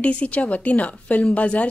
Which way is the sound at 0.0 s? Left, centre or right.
Left.